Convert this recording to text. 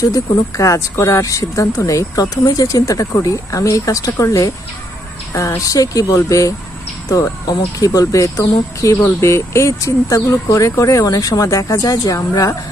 যদি কোনো কাজ করার সিদ্ধান্ত নেই, প্রথমে যে চিন্তাটা করি, আমি এই কাজটা করলে সে কি বলবে, তো অমুক কি বলবে, তমুক কি বলবে, এই চিন্তাগুলো করে করে অনেক সময় দেখা যায় যে আমরা